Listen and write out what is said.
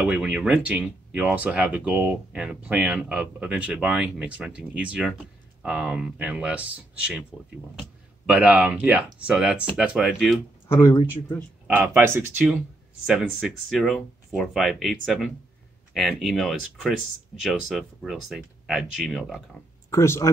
That way, when you're renting, you also have the goal and the plan of eventually buying. It makes renting easier and less shameful, if you will. But yeah, so that's what I do. How do we reach you, Chris? 562-760-4587. And email is chrisjosephrealestate@gmail.com. Chris, I